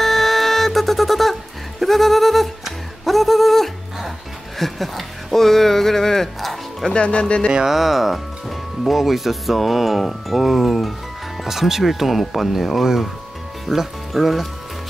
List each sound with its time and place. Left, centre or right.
0.0 s music: centre
4.6 s a sound: centre
6.9 s speech: left
7.5 s speech: centre